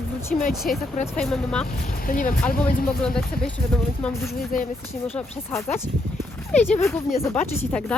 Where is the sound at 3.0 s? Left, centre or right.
Centre.